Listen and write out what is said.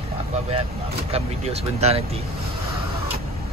Aku akan rakam video sebentar nanti.